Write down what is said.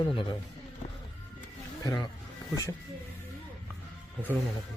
세워놓나봐요. 페라 포르쉐? 세워놓나.